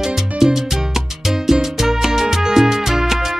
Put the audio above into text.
(no speech)